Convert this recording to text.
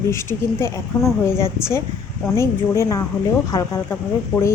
বৃষ্টি কিন্তু এখনও হয়ে যাচ্ছে, অনেক জোরে না হলেও হালকা হালকাভাবে পড়েই।